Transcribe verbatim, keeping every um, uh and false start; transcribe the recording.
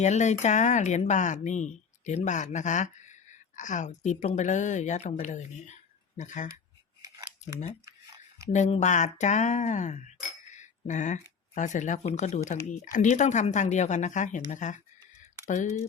รียญเลยจ้า เหรียญบาทนี่ เหรียญบาทนะคะ อ้าวตีบลงไปเลย ยัดลงไปเลยเนี่ยนะคะ เห็นไหม หนึ่งบาทจ้า นะพอเสร็จแล้วคุณก็ดูทางนี้ อันนี้ต้องทำทางเดียวกันนะคะ เห็นไหมคะ ปึ๊บ